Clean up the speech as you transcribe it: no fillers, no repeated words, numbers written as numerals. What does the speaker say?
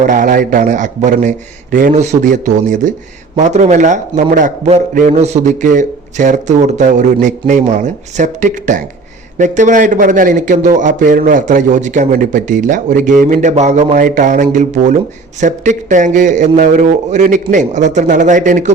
ഒരാളായിട്ടാണ് അക്ബറിന് രേണു സുധിയെ തോന്നിയത്. മാത്രവുമല്ല, നമ്മുടെ അക്ബർ രേണു സുധിക്ക് ചേർത്ത് കൊടുത്ത ഒരു നിക് നെയിമാണ് സെപ്റ്റിക് ടാങ്ക്. വ്യക്തിപരമായിട്ട് പറഞ്ഞാൽ എനിക്കെന്തോ ആ പേരിനോട് അത്ര യോജിക്കാൻ വേണ്ടി പറ്റിയില്ല. ഒരു ഗെയിമിന്റെ ഭാഗമായിട്ടാണെങ്കിൽ പോലും സെപ്റ്റിക് ടാങ്ക് എന്ന ഒരു നിക് നെയിം അതത്ര നല്ലതായിട്ട് എനിക്ക്